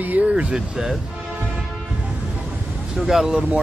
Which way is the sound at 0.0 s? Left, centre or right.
Right.